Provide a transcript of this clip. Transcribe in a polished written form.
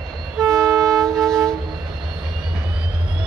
(no speech)